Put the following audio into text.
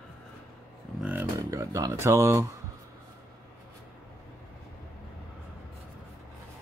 And then we've got Donatello.